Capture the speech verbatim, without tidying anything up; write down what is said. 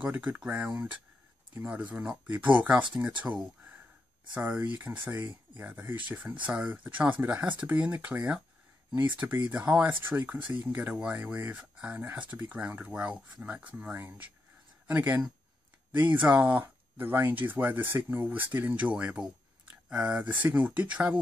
Got a good ground, you might as well not be broadcasting at all. So you can see, yeah, the huge difference. So the transmitter has to be in the clear. It needs to be the highest frequency you can get away with, and it has to be grounded well for the maximum range. And again, these are the ranges where the signal was still enjoyable. Uh, the signal did travel